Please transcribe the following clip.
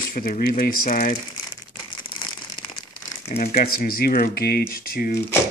For the relay side, and I've got some 0 gauge to